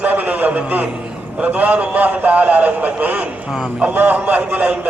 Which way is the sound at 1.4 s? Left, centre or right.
Right.